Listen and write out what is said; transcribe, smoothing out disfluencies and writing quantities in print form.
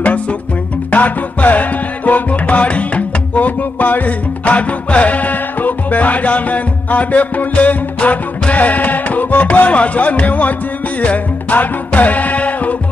Lọ sópin. Adúpẹ́ ogun parí. Ogun parí. Adúpẹ́ ogun parí. Benjamin Adékúnlé. Adúpẹ́ ogun Ògbómọ̀ṣọ́ ni wọ́n ti rí ẹ. Adúpẹ́ ogun.